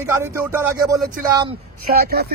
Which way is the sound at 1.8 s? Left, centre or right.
Right.